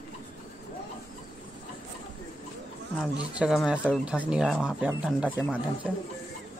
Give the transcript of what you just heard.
आप जिस जगह में ऐसा धंस नहीं रहा है वहाँ पे आप डंडा के माध्यम से।